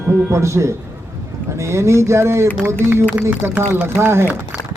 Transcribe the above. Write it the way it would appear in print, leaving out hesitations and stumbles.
લખવું પડશે. અને એની જ્યારે મોદી યુગની કથા લખાહે.